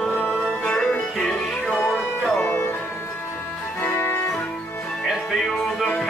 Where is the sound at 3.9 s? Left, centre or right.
Left.